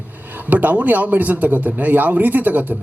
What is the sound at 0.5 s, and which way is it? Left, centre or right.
Speech, right.